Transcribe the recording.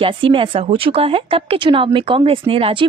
में ऐसा हो चुका है। तब के चुनाव में कांग्रेस ने राजीव